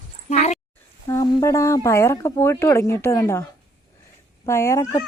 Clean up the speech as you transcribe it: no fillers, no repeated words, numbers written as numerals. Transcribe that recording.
അമ്പടാ, പയറൊക്കെ പോയിട്ട് തുടങ്ങിയിട്ട് കണ്ടോ, പയറൊക്കെ.